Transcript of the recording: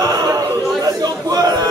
On attend quoi là?